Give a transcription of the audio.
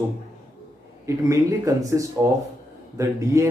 So it mainly consists of the DNA.